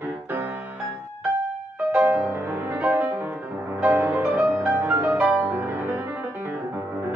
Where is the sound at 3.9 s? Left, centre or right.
Right.